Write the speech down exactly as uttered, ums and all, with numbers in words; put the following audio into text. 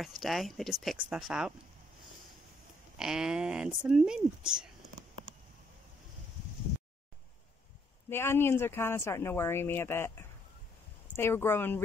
Birthday. They just pick stuff out. And some mint. The onions are kind of starting to worry me a bit. They were growing